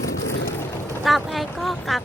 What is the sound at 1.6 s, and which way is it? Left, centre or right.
Speech, centre.